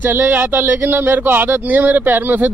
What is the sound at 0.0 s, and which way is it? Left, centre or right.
Speech, right.